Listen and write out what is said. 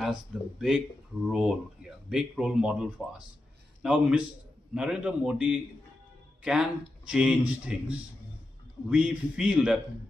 Has the big role here, big role model for us. Now, Miss Narendra Modi can change things. We feel that.